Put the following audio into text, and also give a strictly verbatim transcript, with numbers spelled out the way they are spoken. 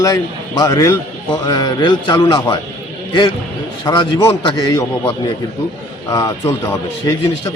Line বা rail rail চালু না হয়, এর সারা জীবন তাকে এই অপবাদ নিয়ে কিন্তু চলতে হবে। সেই জিনিসটা।